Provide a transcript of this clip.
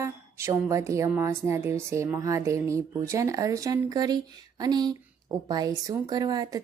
સોમવતી અમાસના દિવસે મહાદેવની પૂજન અર્ચન કરી અને ઉપાય શું કરવા?